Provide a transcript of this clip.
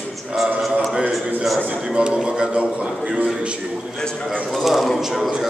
მე მინდა დიდი მადლობა გადაუხადო პირველ რიგში ყველა ამომრჩეველს.